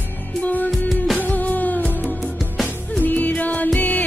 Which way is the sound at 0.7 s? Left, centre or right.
Centre.